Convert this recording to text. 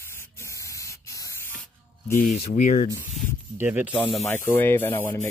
These weird divots on the microwave, and I want to make